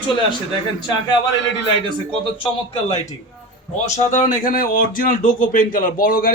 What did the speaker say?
চলে আসে। দেখেন চাকা আবার এলইডি লাইট আছে, কত চমৎকার লাইটিং, অসাধারণ। এখানে অরিজিনাল ডোকো পেইন্ট কালার, বড় গাড়ি।